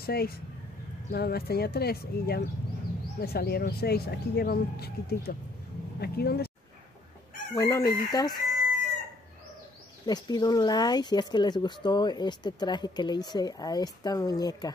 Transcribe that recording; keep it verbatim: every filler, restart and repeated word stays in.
Seis. Nada más tenía tres y ya me salieron seis. Aquí lleva un chiquitito. Aquí donde... Bueno, amiguitas, les pido un like si es que les gustó este traje que le hice a esta muñeca.